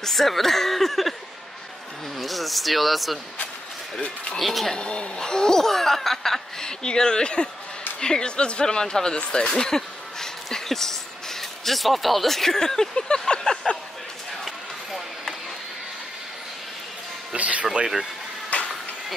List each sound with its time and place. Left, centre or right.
0.0 s speech: centre
2.1 s speech: centre
4.4 s speech: centre
4.7 s speech: left
5.2 s laughter: centre
6.6 s speech: centre
14.4 s a sound: centre
17.4 s a sound: right
18.5 s a sound: left